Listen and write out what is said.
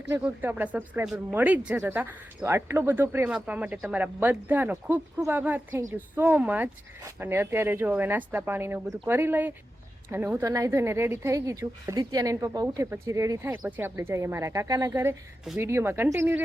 ને કોઈક તો આપણા સબસ્ક્રાઈબર મળી જ જતા હતા. તો આટલો બધો પ્રેમ આપવા માટે તમારા બધાનો ખૂબ ખૂબ આભાર. Thank you so much. અને અત્યારે જો હવે નાસ્તા પાણીને એવું બધું કરી લઈએ અને હું તો નાહી ધોઈને રેડી થઈ ગઈ છું. દિત્યાને એના પપ્પા ઉઠે પછી રેડી થાય, પછી આપણે જઈએ મારા કાકાના ઘરે. વિડીયોમાં કન્ટિન્યુ.